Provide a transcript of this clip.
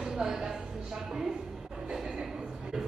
Das ist ein Schatten.